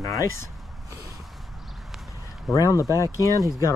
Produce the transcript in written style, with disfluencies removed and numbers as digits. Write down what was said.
Nice. Around the back end, he's got